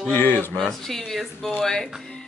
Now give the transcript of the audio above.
He is, man. Mischievous boy.